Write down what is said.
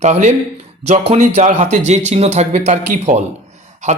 তাহলে যখনই যার হাতে যে চিহ্ন থাকবে তার কি ফল?